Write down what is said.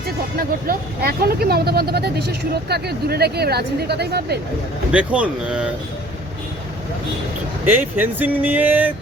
যে ঘটনা ঘটলো, এখনো কি মমতা বন্দ্যোপাধ্যায় দেশের সুরক্ষাকে দূরে রেখে রাজনীতির কথাই ভাববেন? দেখুন, এই ফেন্সিং নিয়ে।